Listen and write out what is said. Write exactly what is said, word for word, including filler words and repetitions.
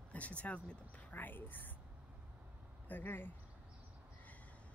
And she tells me the price. Okay.